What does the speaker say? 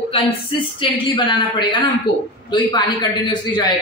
Consistently बनाना पड़ेगा ना हमको, तो ही पानी कंटिन्यूअसली जाएगा।